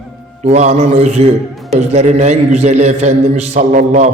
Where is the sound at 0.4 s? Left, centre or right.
Right.